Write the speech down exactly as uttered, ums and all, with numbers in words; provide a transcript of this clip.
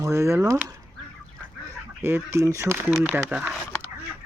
হয়ে গেল এর তিনশো কুড়ি টাকা।